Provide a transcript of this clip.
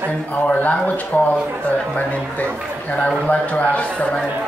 In our language called the Meninting. And I would like to ask the